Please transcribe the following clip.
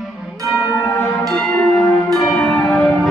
(no speech)